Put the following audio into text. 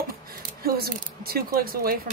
It was 2 clicks away from